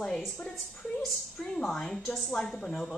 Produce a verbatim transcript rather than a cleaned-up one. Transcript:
But it's pretty streamlined, just like the Bonobo.